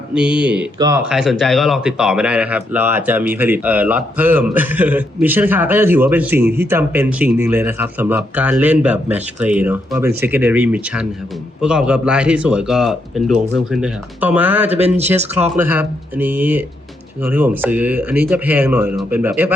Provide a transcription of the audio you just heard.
นี่ก็ใครสนใจก็ลองติดต่อมาได้นะครับ เราอาจจะมีผลิตล็อตเพิ่ม Mission Card ก็จะถือว่าเป็นสิ่งที่จำเป็นสิ่งหนึ่งเลยนะครับสำหรับการเล่นแบบ Match Play เนาะว่าเป็น secondary mission ครับผม ประกอบกับลายที่สวยก็เป็นดวงเพิ่มขึ้นด้วยครับ ต่อมาจะเป็น Chess Clock นะครับ อันนี้ chess clock ที่ผมซื้อ อันนี้จะแพงหน่อยเนาะเป็นแบบ